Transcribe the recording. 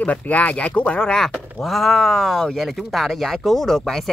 Bịch ra, giải cứu bạn đó ra. Wow, vậy là chúng ta đã giải cứu được bạn xe.